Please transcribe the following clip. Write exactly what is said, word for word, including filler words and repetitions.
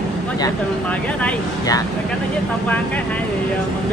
Có Dạ. dịp thì mình mời ghé đây. Dạ. Rồi cái thứ nhất tham quan, cái hai thì mình.